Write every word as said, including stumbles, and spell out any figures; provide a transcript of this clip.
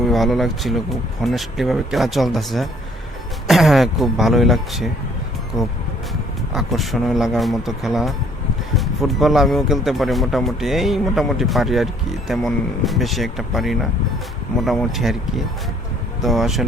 খুবই ভালো লাগছিল, খুব হনেস্টলিভাবে খেলা চলতেছে, খুব ভালোই লাগছে, খুব আকর্ষণীয় লাগার মতো খেলা। ফুটবল আমিও খেলতে পারি মোটামুটি, এই মোটামুটি পারি আর কি, তেমন বেশি একটা পারি না, মোটামুটি আর কি। তো আসলে।